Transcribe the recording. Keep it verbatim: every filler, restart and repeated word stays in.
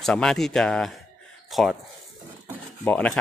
สามารถที่จะ ถอด เบาะนะครับ